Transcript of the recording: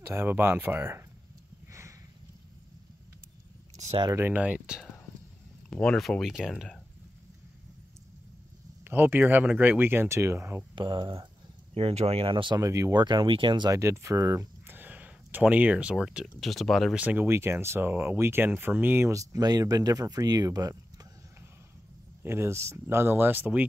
To have a bonfire. Saturday night. Wonderful weekend. I hope you're having a great weekend too. I hope you're enjoying it. I know some of you work on weekends. I did for 20 years. I worked just about every single weekend. So a weekend for me may have been different for you, but it is nonetheless the weekend.